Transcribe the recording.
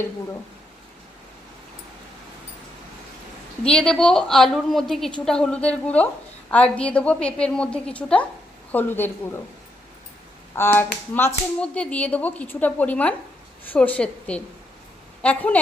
গুঁড়ো। দিয়ে দেবো আলুর মধ্যে কিছুটা হলুদের গুঁড়ো, আর দিয়ে দেবো পেঁপের মধ্যে কিছুটা হলুদের গুঁড়ো, আর মাছের মধ্যে দিয়ে দেবো কিছুটা পরিমাণ সর্ষের তেল। এখন।